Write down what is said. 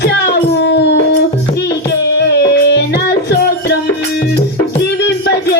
నీకే నా స్తోత్రం. జీవింపజే.